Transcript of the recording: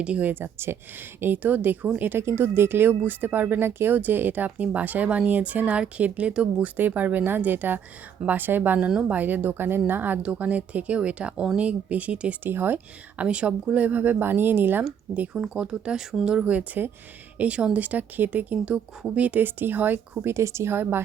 হয়ে যাচ্ছে। এই তো দেখুন, এটা কিন্তু দেখলেও বুঝতে পারবে না কেউ যে এটা আপনি বাসায় বানিয়েছেন, আর খেলে তো বুঝতেই পারবে না যে এটা বাসায় বানানো, বাইরের দোকানের না। আর দোকানের থেকেও এটা অনেক বেশি টেস্টি হয়। আমি সবগুলো এভাবে বানিয়ে নিলাম, দেখুন কতটা সুন্দর হয়েছে। এই সন্দেশটা খেতে কিন্তু খুবই টেস্টি হয়, খুবই টেস্টি হয়।